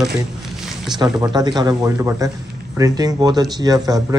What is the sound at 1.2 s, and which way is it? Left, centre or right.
A man's voice, centre.